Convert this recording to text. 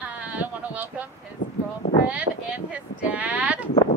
I want to welcome his girlfriend and his dad.